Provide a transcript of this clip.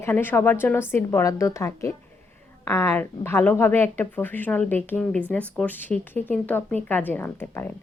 এখানে সবার জন্য সিট বরাদ্দ থাকে। আর ভালোভাবে একটা professional baking business course শিখে কিন্তু আপনি কাজে নামতে পারেন।